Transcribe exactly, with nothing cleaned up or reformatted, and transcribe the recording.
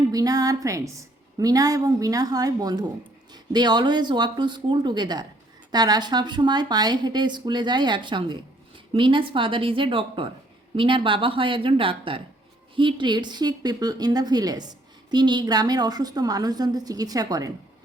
Bina are friends. Mina এবং বিনা হয় বন্ধু। They always walk to school together. তারা সবসময় পায়ে হেঁটে স্কুলে যায় একসঙ্গে। Mina's father is a doctor. মিনার বাবা হয় একজন doctor. He treats sick people in the village. তিনি গ্রামের অসুস্থ মানুষজনদের চিকিৎসা করেন।